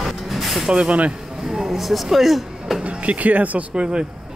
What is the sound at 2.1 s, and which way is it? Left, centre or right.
Speech, centre.